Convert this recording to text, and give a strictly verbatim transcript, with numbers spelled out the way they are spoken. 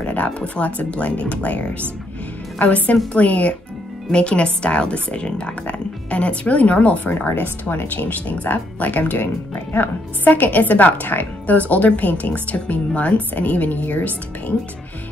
It up with lots of blending layers. I was simply making a style decision back then, and it's really normal for an artist to want to change things up like I'm doing right now. Second, it's about time. Those older paintings took me months and even years to paint.